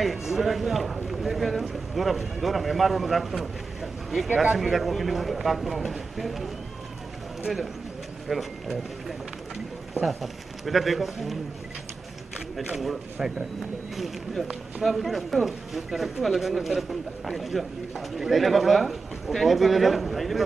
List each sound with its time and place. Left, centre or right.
0.0 s speech: centre
8.3 s speech: centre
9.9 s speech: centre
12.6 s speech: centre